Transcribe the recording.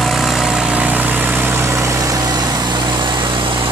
(no speech)